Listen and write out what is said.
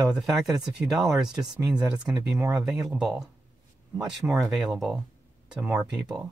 So the fact that it's a few dollars just means that it's going to be more available, much more available to more people.